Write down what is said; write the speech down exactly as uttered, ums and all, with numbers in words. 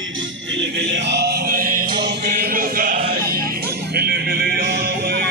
मिल मिल आवे लोग लुगाई, मिल मिल आवे।